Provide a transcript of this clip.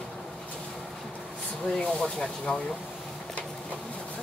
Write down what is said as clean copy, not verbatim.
滑り心地が違うよ。